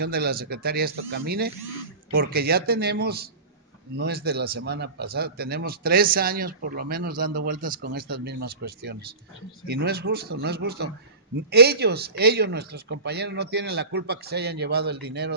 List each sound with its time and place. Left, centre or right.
0.0 s a man's voice: right